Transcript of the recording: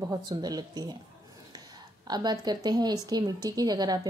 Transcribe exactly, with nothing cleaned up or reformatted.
बहुत सुंदर लगती है। अब बात करते हैं इसकी मिट्टी की। अगर आप